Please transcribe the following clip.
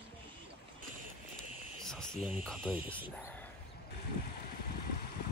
さすがに硬いですね。